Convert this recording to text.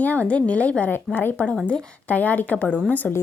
வந்து நிலை வரைபடம் வந்து தயாரிக்கப்படும்னு சொல்லி.